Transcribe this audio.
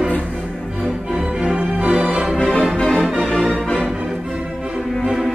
(no speech)